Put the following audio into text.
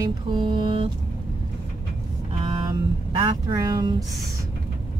Pool, bathrooms.